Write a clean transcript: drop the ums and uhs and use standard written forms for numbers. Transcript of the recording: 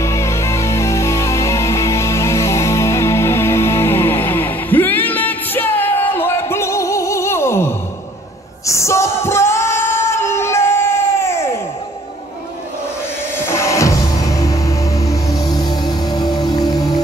Il cielo è blu sopra le.